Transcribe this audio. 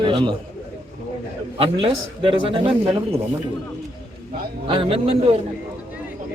Unless there is an amendment. ആ amendment വരണം.